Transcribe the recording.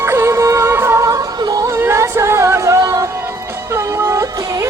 그 누가 몰라줘도 묵묵히.